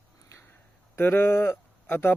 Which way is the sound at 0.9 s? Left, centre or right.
Left.